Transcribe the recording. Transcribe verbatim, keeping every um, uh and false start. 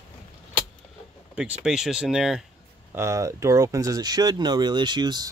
Big spacious in there. Uh, door opens as it should, no real issues.